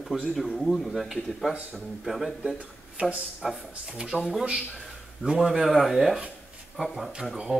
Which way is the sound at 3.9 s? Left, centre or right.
Centre.